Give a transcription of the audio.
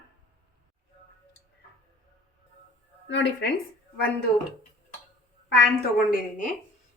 ನೋಡಿ ಫ್ರೆಂಡ್ಸ್, ಒಂದು ಪ್ಯಾನ್ ತೊಗೊಂಡಿದ್ದೀನಿ.